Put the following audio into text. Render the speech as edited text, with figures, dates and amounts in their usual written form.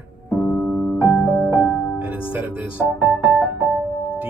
And instead of this D